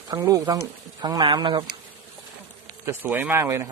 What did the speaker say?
ทั้งลูกทั้งน้ำนะครับ จะสวยมากเลยนะครับ